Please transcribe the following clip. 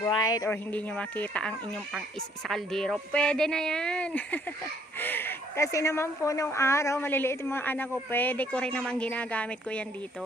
Bright or hindi nyo makita ang inyong pang sa kaldero, pwede na yan. Kasi naman po nung araw, maliliit yung mga anak ko, pwede ko rin naman ginagamit ko yan dito.